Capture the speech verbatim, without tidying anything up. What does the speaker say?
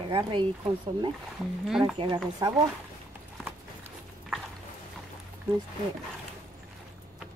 Agarre y consomé uh-huh. Para que agarre sabor. Este.